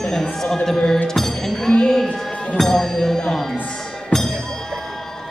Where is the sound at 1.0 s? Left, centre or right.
Centre.